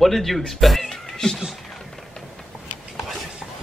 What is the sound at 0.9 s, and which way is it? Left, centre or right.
Cat, centre.